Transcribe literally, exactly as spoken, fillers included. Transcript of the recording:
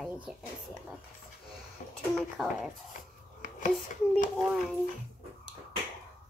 You can't really see it, but two more colors. This is gonna be orange.